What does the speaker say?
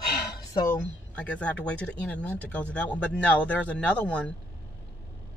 So I guess I have to wait till the end of the month to go to that one. But no, there's another one.